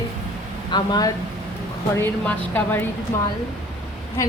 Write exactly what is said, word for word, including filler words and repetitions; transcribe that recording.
আমার ঘরের মাসকাবাড়ির মাল।